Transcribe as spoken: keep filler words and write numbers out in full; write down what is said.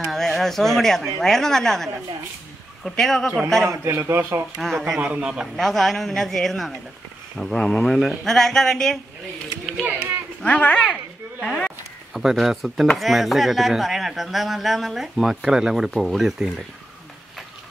അതെ, അസുഖം കൂടിയാണ്, വയറിന് നല്ലതാണല്ലോ, കുട്ടികൾക്കൊക്കെ കൊടുക്കാനും ജലദോഷം ഒക്കെ മാറുന്നാ പറഞ്ഞത്. എല്ലാ സാധനവും പിന്നെ അത് ചേരുന്നതാണല്ലോ. അപ്പോൾ അമ്മമ്മേന്റെ നിങ്ങൾക്ക് ആർക്കാ വേണ്ടിയേ? ആ, വാ. അപ്പോൾ രസത്തിന്റെ സ്മെല്ല് കേട്ടിട്ട് പറയണം കേട്ടോ, എന്താ നല്ലതാന്നുള്ളത്. മക്കളെല്ലാം കൂടി ഇപ്പോൾ ഓടിയെത്തിയിട്ടുണ്ട്.